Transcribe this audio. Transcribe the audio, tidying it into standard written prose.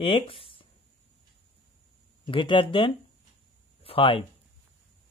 X greater than 5.